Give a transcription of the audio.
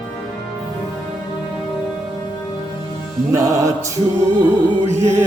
나 주의.